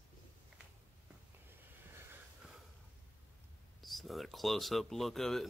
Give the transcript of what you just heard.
It's another close-up look of it.